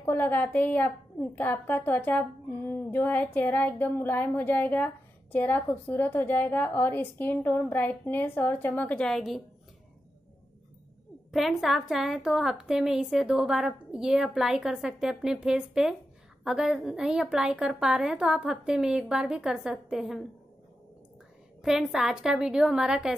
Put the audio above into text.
को लगाते ही आपका त्वचा जो है, चेहरा एकदम मुलायम हो जाएगा, चेहरा खूबसूरत हो जाएगा और skin tone brightness और चमक जाएगी। फ्रेंड्स, आप चाहें तो हफ्ते में इसे 2 बार ये अप्लाई कर सकते हैं अपने फेस पे। अगर नहीं अप्लाई कर पा रहे हैं तो आप हफ्ते में एक बार भी कर सकते हैं। फ्रेंड्स, आज का वीडियो हमारा कैसा